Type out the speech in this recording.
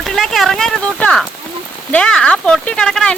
വീട്ടിലേക്ക് ഇറങ്ങരുത് കേട്ടോ. ദേ ആ പൊട്ടി കിടക്കണ.